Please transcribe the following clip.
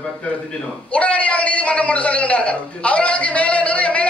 உடனடியாக நீதிமன்றம் கொண்டு செல்கின்றார்கள். அவர்களுக்கு மேலே நிறைய மேல.